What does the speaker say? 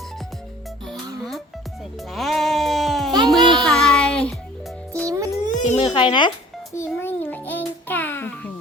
ครับเสร็จแล้ว ฝีมือใคร ฝีมือ ฝีมือใครนะ ฝีมือหนูเองค่ะ